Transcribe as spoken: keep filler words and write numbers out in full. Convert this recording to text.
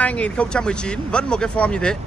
hai nghìn không trăm mười chín vẫn một cái form như thế.